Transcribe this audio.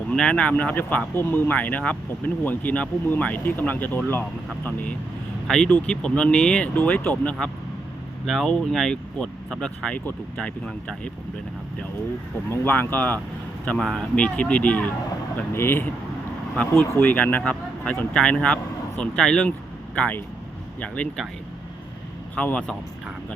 ผมแนะนำนะครับจะฝากผู้มือใหม่นะครับ ผมเป็นห่วงจริงนะผู้มือใหม่ที่กำลังจะโดนหลอกนะครับ ตอนนี้ใครที่ดูคลิปผมตอนนี้ดูให้จบนะครับ แล้วยังไงกด subscribe กดถูกใจเป็นกำลังใจให้ผมด้วยนะครับ เดี๋ยวผมว่างๆก็จะมามีคลิปดีๆ แบบนี้ มาพูดคุยกันนะครับ ใครสนใจนะครับ สนใจเรื่องไก่ อยากเล่นไก่ เข้ามาสอบถามกัน